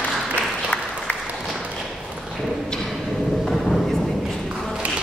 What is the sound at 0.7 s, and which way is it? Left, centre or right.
Applause, left.